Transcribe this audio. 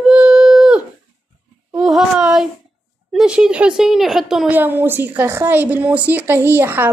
وهاي نشيد حسين يحطون وياه موسيقى، خايب الموسيقى هي حرام.